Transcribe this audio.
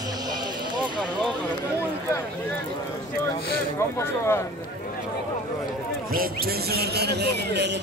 Xo'p, tez yordam xodimlari.